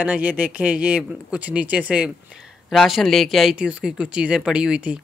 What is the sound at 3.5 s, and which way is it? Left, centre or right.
Speech, centre.